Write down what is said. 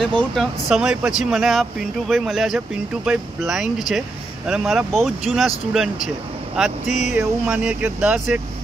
બહુ સમય પછી મને આ પિન્ટુભાઈ મળ્યા છે. પિન્ટુભાઈ બ્લાઇન્ડ છે અને મારા બહુ જ જૂના સ્ટુડન્ટ છે. આજથી એવું માનીએ કે 10 એક